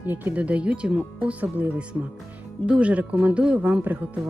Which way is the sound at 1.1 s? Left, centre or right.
Right.